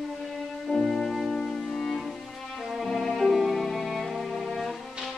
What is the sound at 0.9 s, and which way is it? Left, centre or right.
Music, centre.